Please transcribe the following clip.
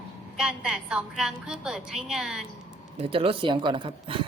การแตะสองครั้งเพื่อเปิดใช้งาน เดี๋ยวจะลดเสียงก่อนนะครับ